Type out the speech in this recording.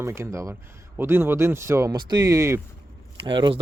Кентавр. Один в один, все, мости.